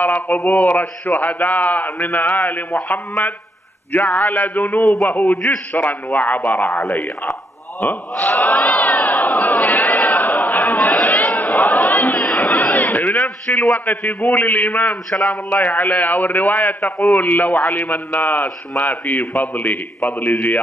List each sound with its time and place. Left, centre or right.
0.0 s a man's voice: left
7.8 s speech: left
8.4 s crowd: left
11.6 s chatter: left
13.1 s a man's voice: left
15.0 s a man's voice: centre
15.5 s a man's voice: left